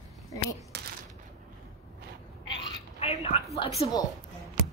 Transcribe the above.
Right? I'm not flexible.